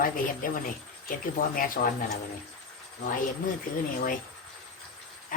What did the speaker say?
อยไปเฮ็ดเด้อบัดนี้เฮ็ดคือพ่อแม่สอนนั่นล่ะบัดนี้ ลอยเฮ็ดมือถือนี่เว้ย